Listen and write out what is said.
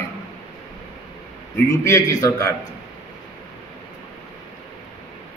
जो यूपीए की सरकार थी।